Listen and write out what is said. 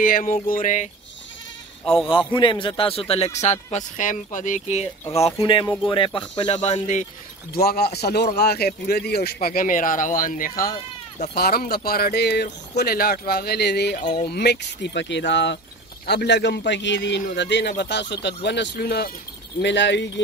یې هم وګورئ او غاښونه هم زه تاسو ته لږ ساعت پس ښیم. په دې کې غاښونه هم وګورئ په خپله باندې، دوه څلور غاښه پوره دي او شپږم یې را روان دی. ښه، د فارم دپاره ډېر ښکلی لاټ راغلی دی او مکس دی پکې، دا ابلګ هم پکې دي. نو د دې نه به تاسو ته دوه نسلونه ملاویږي.